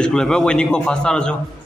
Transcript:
School pa weni ko first star jo.